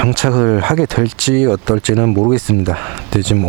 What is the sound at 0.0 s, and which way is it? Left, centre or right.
Speech, centre.